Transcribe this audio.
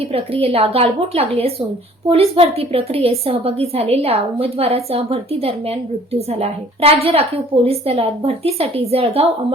प्रक्रियेला गालबोट लागले असून पोलीस भरती प्रक्रियेत सहभागी झालेल्या उमेदवाराचा भरती दरम्यान मृत्यू झाला आहे. राज्य राखीव पोलीस दलात भरतीसाठी जळगाव.